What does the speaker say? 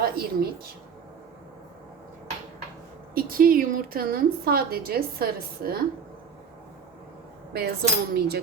İrmik. 2 yumurtanın sadece sarısı, beyazı olmayacak.